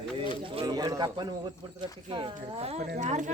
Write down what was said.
ಎರಡು ಕಪ್ಪನ ಹೋಗುತ್ ಬಿಡ್ತದ.